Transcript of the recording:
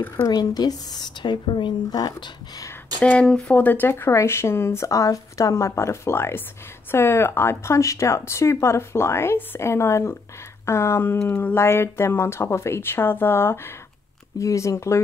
Taper in this, taper in that. Then for the decorations, I've done my butterflies. So I punched out two butterflies and I layered them on top of each other using glue.